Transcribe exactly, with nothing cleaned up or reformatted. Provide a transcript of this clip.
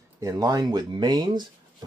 In line with mains.